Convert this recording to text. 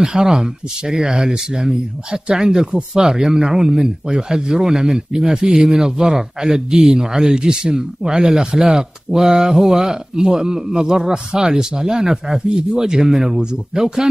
حرام في الشريعة الإسلامية، وحتى عند الكفار يمنعون منه ويحذرون منه لما فيه من الضرر على الدين وعلى الجسم وعلى الأخلاق، وهو مضرة خالصة لا نفع فيه بوجه من الوجوه. لو كان.